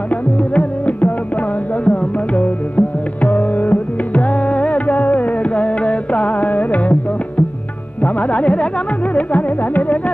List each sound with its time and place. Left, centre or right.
0.1 s music: left